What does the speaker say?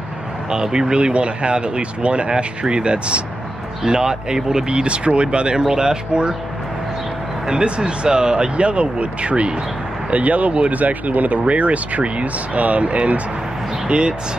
We really want to have at least one ash tree that's not able to be destroyed by the emerald ash borer. And this is a yellowwood tree. A yellowwood is actually one of the rarest trees, and it